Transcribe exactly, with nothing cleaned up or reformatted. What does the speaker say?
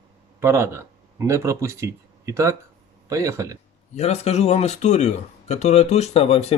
Порада. Не пропустить. Итак, поехали. Я расскажу вам историю, которая точно вам всем.